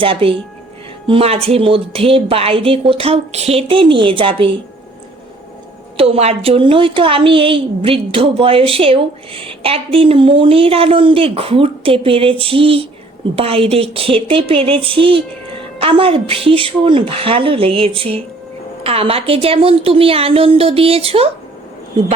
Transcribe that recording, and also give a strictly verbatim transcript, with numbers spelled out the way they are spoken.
যাবে, মাঝে মধ্যে বাইরে কোথাও খেতে নিয়ে যাবে। তোমার জন্যই তো আমি এই বৃদ্ধ বয়সেও একদিন মনের আনন্দে ঘুরতে পেরেছি, বাইরে খেতে পেরেছি। আমার ভীষণ ভালো লেগেছে। আমাকে যেমন তুমি আনন্দ দিয়েছো।